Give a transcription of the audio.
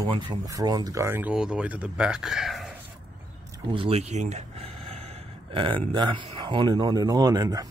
One from the front going all the way to the back was leaking, and on and on and on. And